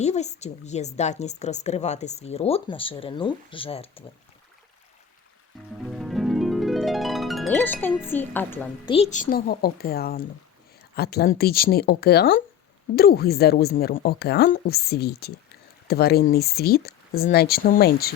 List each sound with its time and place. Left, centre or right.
0.0 s a woman's voice: centre
5.9 s harp: centre
9.0 s a woman's voice: left